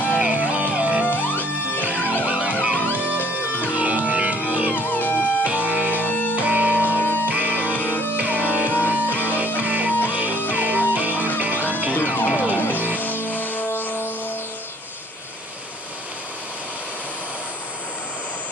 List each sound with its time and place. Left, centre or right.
0.2 s music: right
1.0 s music: left
1.9 s music: right
2.8 s music: left
3.7 s music: right
4.7 s music: left
5.4 s music: right
6.0 s music: left
6.3 s music: right
7.0 s music: left
7.2 s music: right
8.6 s music: left
8.9 s music: right
12.5 s music: left